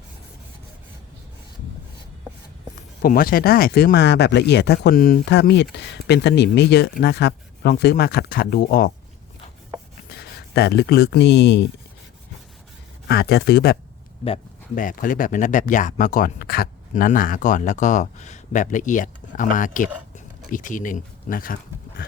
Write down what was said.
ผมว่าใช้ได้ซื้อมาแบบละเอียดถ้ามีดเป็นสนิมไม่เยอะนะครับ ลองซื้อมาขัดขัดดูออก แต่ลึกๆนี่ อาจจะซื้อแบบเขาเรียกแบบนี้นะแบบหยาบมาก่อนขัดหนาๆก่อน แล้วก็แบบละเอียดเอามาเก็บ อีกทีหนึ่งนะครับ